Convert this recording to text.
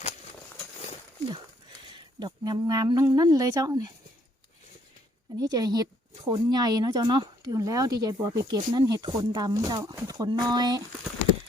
ดอกงามๆ ตังนั้นเลยเจ้านี่ อันนี้จะเห็ดโคนใหญ่เนาะเจ้าเนาะ ตี้แล้วตี้ยายบัวไปเก็บนั้นเห็ดโคนดำเจ้า เห็ดโคนน้อย